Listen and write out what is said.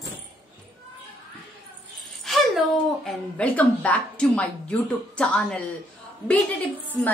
Hello and welcome back to my YouTube channel Beauty Tips.